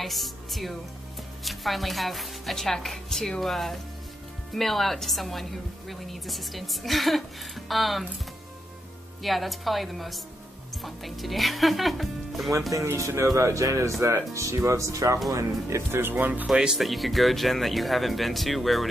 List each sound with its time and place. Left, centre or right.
0.0 s a woman's voice: centre
9.2 s a woman's voice: centre
12.7 s speech: right
14.3 s speech: right
16.0 s speech: right
16.4 s speech: centre
16.7 s a woman's voice: centre